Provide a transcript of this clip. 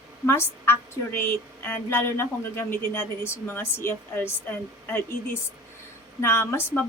Mas accurate, and lalo na kung gagamitin natin is yung mga CFLs and LEDs na mas